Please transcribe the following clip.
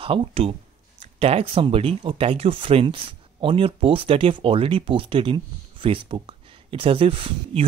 How to tag somebody or tag your friends on your post that you have already posted in Facebook. It's as if you